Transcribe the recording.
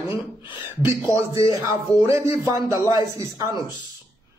Because they have already vandalized his anus.